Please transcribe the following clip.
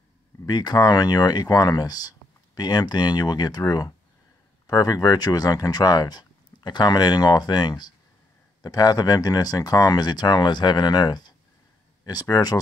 Be calm and you are equanimous. Be empty and you will get through. Perfect virtue is uncontrived, accommodating all things. The path of emptiness and calm is eternal as heaven and earth. Its spiritual